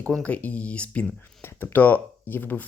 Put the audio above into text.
Іконка і спін. Тобто я вибив.